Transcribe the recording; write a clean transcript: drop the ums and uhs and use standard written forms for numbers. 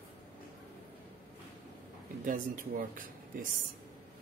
It doesn't work this.